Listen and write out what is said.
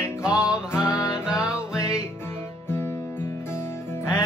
Called Hanalei.